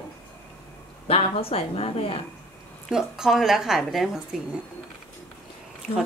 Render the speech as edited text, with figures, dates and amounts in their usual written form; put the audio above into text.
ตาเขาใสมากเลยอ่ะ ข้อแล้วขายไปได้หมดสีเนี่ย